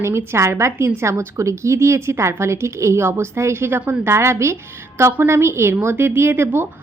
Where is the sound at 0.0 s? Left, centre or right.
Right.